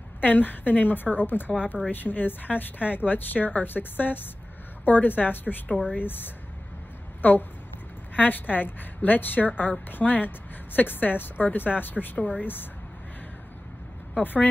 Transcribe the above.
And the name of her open collaboration is hashtag Let's Share Our Success or Disaster Stories. Oh, hashtag Let's Share Our Plant Success or Disaster Stories. Well, friends,